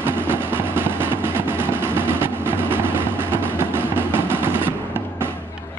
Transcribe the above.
(no speech)